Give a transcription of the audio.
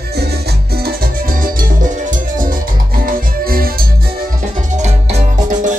(no speech)